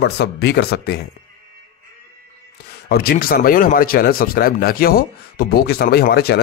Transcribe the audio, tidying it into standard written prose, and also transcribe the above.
WhatsApp भी कर सकते हैं। और जिन किसान भाइयों ने हमारे चैनल सब्सक्राइब ना किया हो तो वो किसान भाई हमारे चैनल।